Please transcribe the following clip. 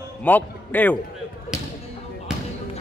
1-1.